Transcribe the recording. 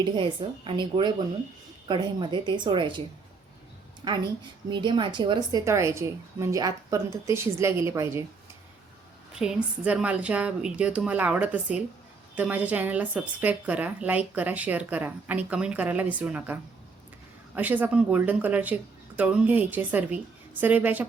घ्यायचं आणि गोळे बनवून कढईमध्ये ते सोडायचे आणि मीडियम आचेवरच ते तळायचे, म्हणजे आतपर्यंत ते शिजल्या गेले पाहिजे. फ्रेंड्स, जर माझा व्हिडिओ तुम्हाला आवडत असेल तर माझ्या चॅनलला सबस्क्राईब करा, लाईक करा, शेअर करा आणि कमेंट करायला विसरू नका. असेच आपण गोल्डन कलरचे तळून घ्यायचे सर्व बॅच.